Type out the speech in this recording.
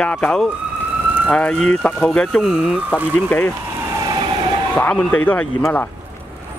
29，2月10號嘅中午12點幾，灑滿地都係鹽啊嗱。